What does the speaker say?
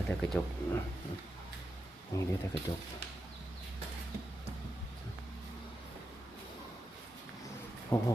แต่กระจก นี่เหลือแต่กระจก